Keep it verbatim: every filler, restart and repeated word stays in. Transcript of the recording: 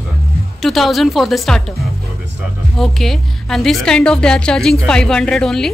Two thousand for the starter. Uh, for the starter. Okay, and this kind of they are charging five hundred only.